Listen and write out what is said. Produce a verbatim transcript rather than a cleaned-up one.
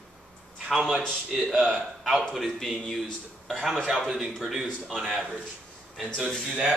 how much it, uh, output is being used, or how much output is being produced on average. And so to do that,